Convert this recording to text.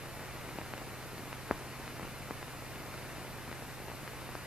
(no speech)